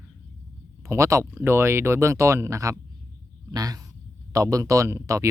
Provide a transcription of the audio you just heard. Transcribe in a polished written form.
ผมก็ตอบโดยเบื้องต้นนะครับ นะ ตอบเบื้องต้นตอบผิว